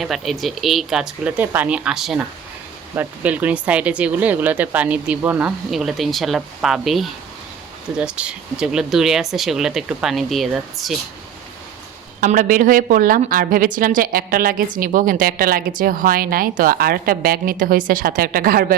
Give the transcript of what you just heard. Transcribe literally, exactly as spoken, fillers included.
But এই যে এই গাছগুলোতে পানি আসে না, বাট বেলকনির সাইডে যেগুলো, এগুলোতে পানি দিব না, এগুলোতে ইনশাল্লাহ পাবেই। তো জাস্ট যেগুলো দূরে আছে সেগুলোতে একটু পানি দিয়ে যাচ্ছি। আমরা বের হয়ে পড়লাম, আর ভেবেছিলাম যে একটা লাগেজ নিব, কিন্তু একটা লাগেজে হয় নাই, তো আর একটা ব্যাগ নিতে হয়েছে, সাথে একটা ঘাড় ব্যাগ।